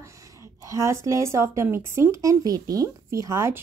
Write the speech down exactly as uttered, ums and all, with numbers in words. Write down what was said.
Hassles of the mixing and waiting, we heard.